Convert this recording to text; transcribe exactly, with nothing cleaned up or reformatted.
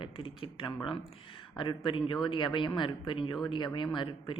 திருச்சிற்றம்பலம். அருட்பெருஞ்சோதி அபயம், அருட்பெருஞ்சோதி அபயம், அருட்பெரு.